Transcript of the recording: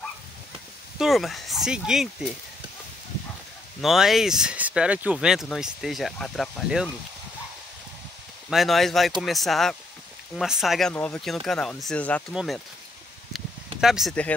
Turma, seguinte. Nós, espero que o vento não esteja atrapalhando, mas nós vai começar uma saga nova aqui no canal, nesse exato momento. Sabe esse terreno?